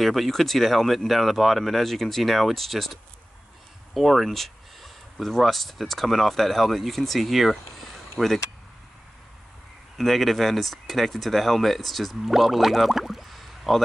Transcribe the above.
But you could see the helmet and down at the bottom, and as you can see now, it's just orange with rust that's coming off that helmet. You can see here where the negative end is connected to the helmet, it's just bubbling up. All